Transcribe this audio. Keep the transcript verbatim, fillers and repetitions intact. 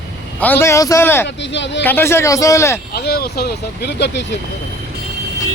అంతా అవసరంలే, కట్టేసాక అవసరంలే. అదే వస్తుంది సార్, బిల్లు కట్టేసి సార్.